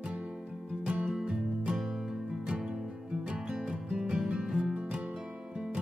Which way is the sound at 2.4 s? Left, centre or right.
Centre.